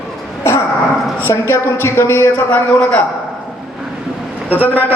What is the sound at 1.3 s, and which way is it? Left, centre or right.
A woman's voice, left.